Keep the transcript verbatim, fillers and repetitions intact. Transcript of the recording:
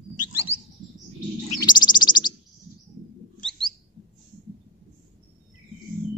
(no speech)